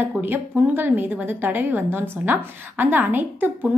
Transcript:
கூடிய புண்கள் மீது வந்து தடவி வந்தோம்னு சொன்னால் அந்த அனைத்து